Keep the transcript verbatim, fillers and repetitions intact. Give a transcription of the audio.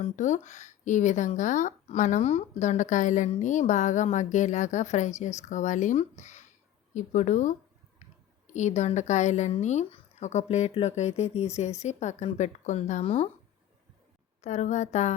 ఉంటూ ఈ విధంగా మనం దొండకాయలన్నీ బాగా మగ్గేలాగా ఫ్రై చేసుకోవాలి. ఇప్పుడు ఈ దొండకాయలన్నీ ఒక ప్లేట్లోకి అయితే తీసేసి పక్కన పెట్టుకుందాము. తర్వాత.